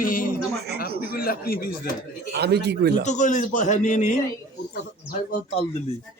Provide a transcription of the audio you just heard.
আপনি করলে আপনি ফিস দেন। আমি কি কইলাম? তুই তো কইলি পয়সা নিয়ে নি, ওর কথা ভাইয়ের কথা তাল দিলি।